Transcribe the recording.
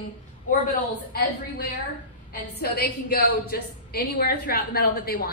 Orbitals everywhere, and so they can go just anywhere throughout the metal that they want.